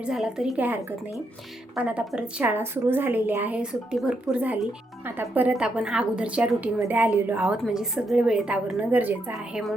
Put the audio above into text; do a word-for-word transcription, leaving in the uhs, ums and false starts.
झाला तरी काही हरकत नाही. पण आता परत शाळा सुरू झालेली आहे, सुट्टी भरपूर झाली. आता परत आपण अगोदरच्या रुटीनमध्ये आलेलो आहोत, म्हणजे सगळे वेळेत आवरणं गरजेचं आहे. म्हणून.